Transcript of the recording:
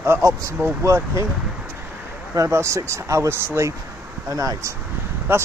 At optimal working, around about 6 hours sleep a night. That's